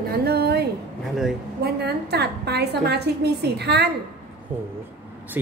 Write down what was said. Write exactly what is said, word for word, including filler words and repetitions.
นั้นเลย มาเลย วันนั้นจัดไปสมาชิกมีสี่ท่าน โห